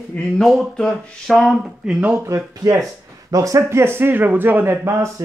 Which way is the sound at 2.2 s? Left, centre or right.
Right.